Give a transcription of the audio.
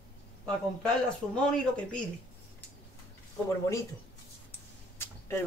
Para comprarle a su Moni lo que pide. Como el bonito. El